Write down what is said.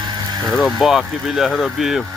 Гробаки біля гробів.